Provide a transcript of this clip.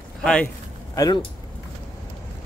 Hi. I don't.